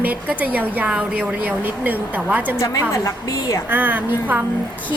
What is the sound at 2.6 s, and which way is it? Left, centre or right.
A woman's voice, left.